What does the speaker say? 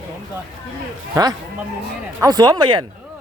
ฮะ เอาสวมมาเย็น